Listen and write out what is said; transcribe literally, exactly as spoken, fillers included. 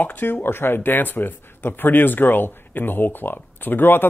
To or try to dance with the prettiest girl in the whole club. So the girl I thought